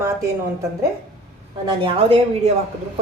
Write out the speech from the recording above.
ಮಾತೇನು ಅಂತಂದರೆ, ನಾನು ಯಾವುದೇ ವೀಡಿಯೋ ಹಾಕಿದ್ರು.